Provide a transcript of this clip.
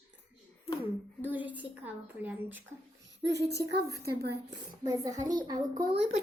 Дуже цікава, Поляночка. Дуже цікаво в тебе взагалі, але коли